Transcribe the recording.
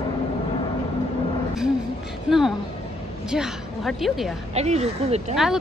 No, जा वो हट ही गया। अरे रुको बेटा।